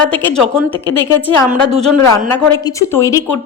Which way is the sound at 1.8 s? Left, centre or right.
Centre.